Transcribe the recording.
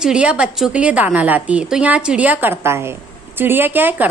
चिड़िया बच्चों के लिए दाना लाती है, तो यहाँ चिड़िया करता है, चिड़िया क्या है?